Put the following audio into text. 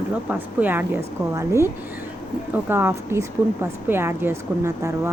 దాంట్లో పసుపు యాడ్ చేసుకోవాలి. ఒక half tea spoon పసుపు యాడ్ చేసుకున్న తర్వాత.